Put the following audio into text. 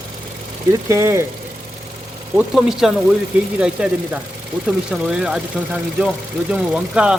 이렇게 오토미션 오일 게이지가 있어야 됩니다. 오토미션 오일 아주 정상이죠. 요즘은 원가